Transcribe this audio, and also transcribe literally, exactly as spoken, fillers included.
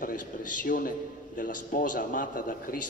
Espressione della sposa amata da Cristo.